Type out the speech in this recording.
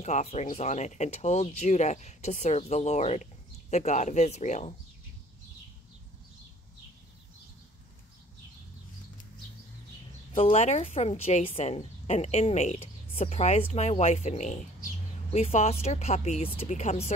Offerings on it and told Judah to serve the Lord, the God of Israel. The letter from Jason, an inmate, surprised my wife and me. We foster puppies to become